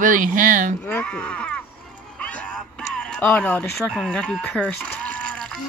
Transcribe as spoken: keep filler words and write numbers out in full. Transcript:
Really him. Exactly. Oh no, the Shrek one got you cursed.